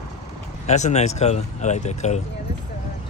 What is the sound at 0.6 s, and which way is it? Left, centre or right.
Speech, centre.